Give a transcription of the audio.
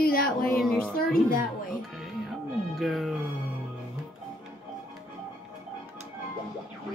That way, and there's 30 that way. Okay, I'm gonna go.